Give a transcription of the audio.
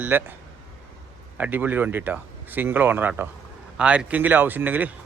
നല്ല അടിപൊളി വണ്ടി കേട്ടോ. സിംഗിൾ ഓണറാട്ടോ. ആർക്കെങ്കിലും ആവശ്യമുണ്ടെങ്കിൽ.